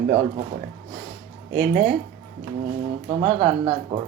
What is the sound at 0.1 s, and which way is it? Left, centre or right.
Speech, right.